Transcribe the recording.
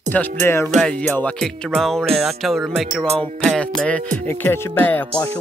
Touch me down radio, I kicked her on and I told her to make her own path, man, and catch a bath, wash.